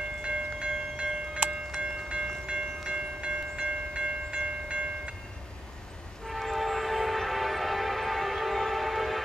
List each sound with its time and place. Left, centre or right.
0.2 s train: right
6.2 s train: centre